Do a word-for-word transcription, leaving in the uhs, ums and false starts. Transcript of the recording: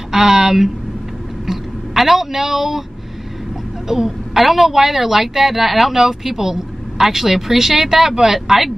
Um, I don't know. I don't know why they're like that. And I don't know if people actually appreciate that, but I